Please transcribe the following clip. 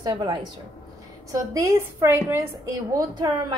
Stabilizer. So this fragrance, it will turn my